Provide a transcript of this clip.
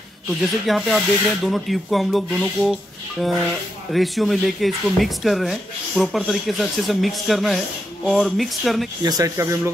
तो जैसे कि यहाँ पे आप देख रहे हैं दोनों ट्यूब को हम लोग दोनों को रेशियो में लेके इसको मिक्स कर रहे हैं। प्रॉपर तरीके से अच्छे से मिक्स करना है और मिक्स करने ये साइड का भी हम लोग।